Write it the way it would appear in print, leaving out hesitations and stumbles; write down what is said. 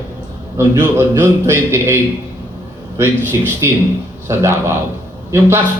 On June 28, 2016 sa Davao. Yung class.